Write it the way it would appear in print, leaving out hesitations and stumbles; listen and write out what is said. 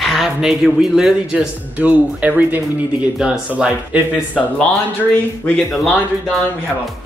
Half naked. We literally just do everything we need to get done. So like if it's the laundry, we get the laundry done. We have a